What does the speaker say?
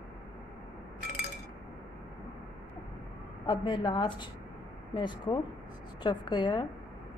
अब मैं लास्ट में इसको स्टफ़ किया।